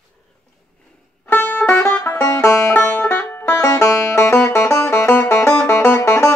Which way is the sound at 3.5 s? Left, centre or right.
Left.